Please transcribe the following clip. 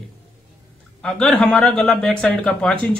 अगर हमारा गला बैक साइड का 5 इंच।